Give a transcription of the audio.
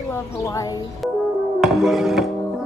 Love Hawaii.